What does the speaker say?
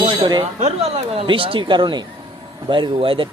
বিশেষ করে বৃষ্টির কারণে বাইরের ওয়েদার।